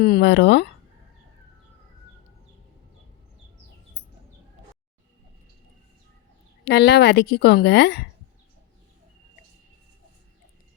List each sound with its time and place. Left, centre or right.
0.0 s a woman's voice: left
6.7 s a woman's voice: left